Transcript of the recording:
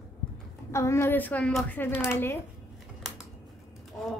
अब हम लोग इसको अनबॉक्स करने वाले हैं।